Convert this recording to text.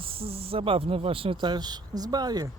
Zabawne właśnie też z bajek.